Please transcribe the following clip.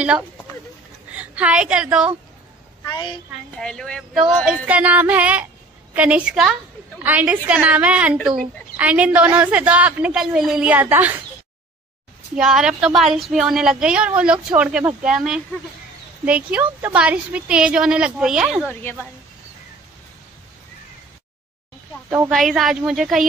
Hello, हाय कर दो। हाय। Hello. तो इसका नाम है कनिष्का एंड इसका नाम है अंतु। एंड इन दोनों से तो आपने कल मिल ही लिया था। यार अब तो बारिश भी होने लग गई और वो लोग छोड़ के भग गए हमें। देखियो अब तो बारिश भी तेज होने लग गई है। तो गाइज आज मुझे कहीं